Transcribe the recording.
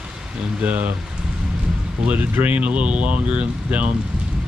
And we'll let it drain a little longer down.